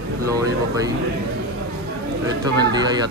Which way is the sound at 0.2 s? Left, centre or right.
Centre.